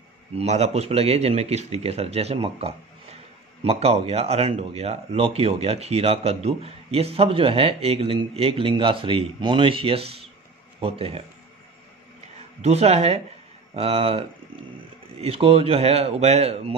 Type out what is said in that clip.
मादा पुष्प लगे जिनमें कि स्त्री केसर, जैसे मक्का, मक्का हो गया, अरंड हो गया, लौकी हो गया, खीरा, कद्दू, ये सब जो है एक लिंगाश्रयी मोनोइशियस होते हैं। दूसरा है इसको जो है उभय।